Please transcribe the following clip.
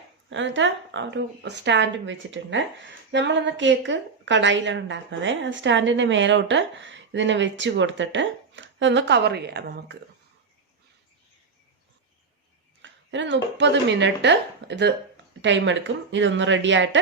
എന്നിട്ട് ഒരു സ്റ്റാൻഡും വെച്ചിട്ടുണ്ട്. നമ്മളിന്ന് കേക്ക് കടായിലാണ് ഉണ്ടാക്കുന്നത്. ആ സ്റ്റാൻഡിന്റെ മേലോട്ട് ഇതിനെ വെച്ച് കൊടുത്തിട്ട് അതൊന്ന് കവർ ചെയ്യാം. നമുക്ക് ഒരു 30 മിനിറ്റ് ഇത് ടൈം എടുക്കും ഇതൊന്ന് റെഡിയായിട്ട്.